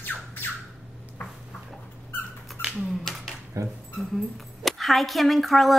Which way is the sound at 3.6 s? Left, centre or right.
Right.